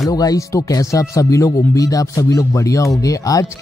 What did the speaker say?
Hello guys, तो कैसे आप सभी लोग, उम्मीद है आप सभी लोग बढ़िया होंगे। आज।